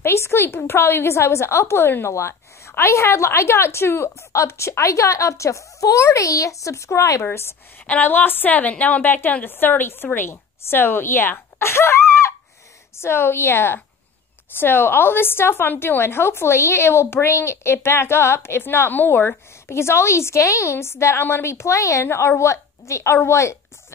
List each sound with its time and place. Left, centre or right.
0.0 s a woman's voice: left
7.2 s a woman's voice: left
7.8 s a woman's voice: left